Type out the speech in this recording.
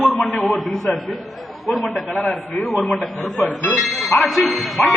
ஒவ்வொரு மண்டை ஒவ்வொரு தினுசா இருக்கு. ஒரு மண்டை கலரா இருக்கு, ஒரு மண்டை கருப்பா இருக்கு. ஆனா மண்டை.